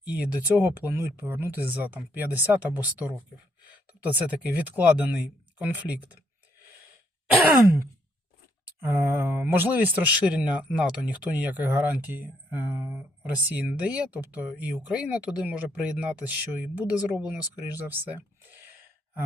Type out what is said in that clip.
І до цього планують повернутися за там 50 або 100 років. Тобто це такий відкладений конфлікт. Можливість розширення НАТО ніхто ніяких гарантій Росії не дає, тобто і Україна туди може приєднатися, що і буде зроблено, скоріш за все.